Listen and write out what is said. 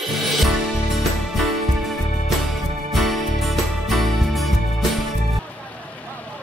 (no speech)